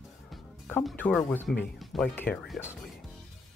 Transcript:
Come tour with me vicariously.